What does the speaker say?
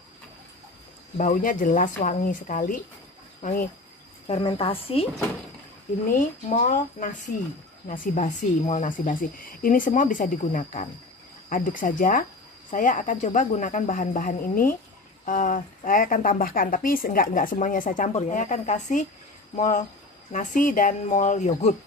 Baunya jelas wangi sekali, wangi fermentasi. Ini mol nasi, nasi basi, mol nasi basi. Ini semua bisa digunakan. Aduk saja. Saya akan coba gunakan bahan-bahan ini. Saya akan tambahkan, tapi nggak semuanya saya campur ya. Saya akan kasih mol nasi dan mol yogurt.